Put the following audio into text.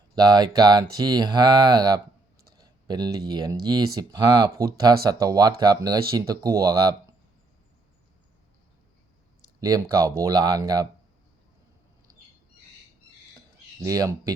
รายการที่ 5 ครับ เป็นเหรียญ25 พุทธศตวรรษครับ เนื้อชินตะกั่วครับ เลี่ยมเก่าโบราณครับ เลี่ยมปิด